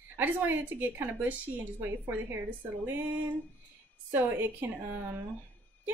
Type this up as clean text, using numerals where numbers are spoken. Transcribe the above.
I just wanted it to get kind of bushy and just wait for the hair to settle in so it can,